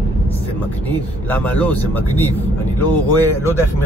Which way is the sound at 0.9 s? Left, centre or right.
Centre.